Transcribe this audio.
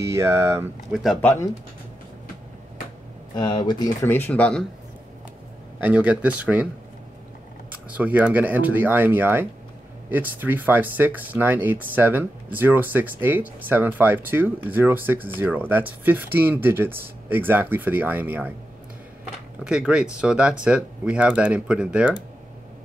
With that button, with the information button, and you'll get this screen. So here I'm going to enter the IMEI. It's 356987068752060. That's 15 digits exactly for the IMEI. Okay, great. So that's it. We have that input in there.